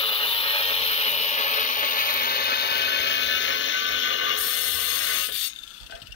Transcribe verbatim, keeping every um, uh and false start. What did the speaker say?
(no speech)